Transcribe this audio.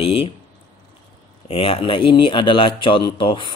Ya, nah ini adalah contoh.